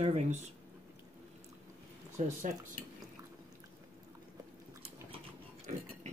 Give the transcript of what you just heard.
Servings. It says 6.